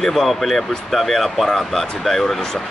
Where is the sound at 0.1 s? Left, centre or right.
Centre.